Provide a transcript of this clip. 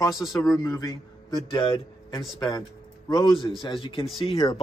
Process of removing the dead and spent roses. As you can see here,